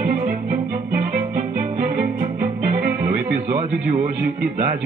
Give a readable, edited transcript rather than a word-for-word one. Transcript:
No episódio de hoje, Idade